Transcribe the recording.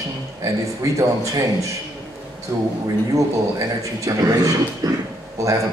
And if we don't change to renewable energy generation, we'll have a